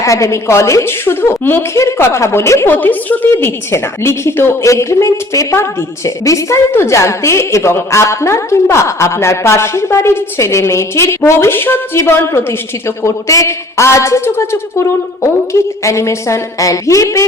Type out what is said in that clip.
Academy college শুধু মুখের কথা বলে প্রতিশ্রুতি দিচ্ছে না, লিখিত এগ্রিমেন্ট পেপার দিচ্ছে। বিস্তারিত জানতে এবং আপনার কিংবা আপনার পাশের বাড়ির ছেলে মেয়েটির ভবিষ্যৎ জীবন প্রতিষ্ঠিত করতে আজই যোগাযোগ করুন অঙ্কিত animation and VFX.